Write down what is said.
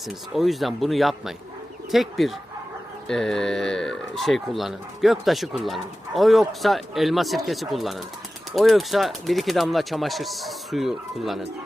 O yüzden bunu yapmayın. Tek bir şey kullanın. Göktaşı kullanın. O yoksa elma sirkesi kullanın. O yoksa bir iki damla çamaşır suyu kullanın.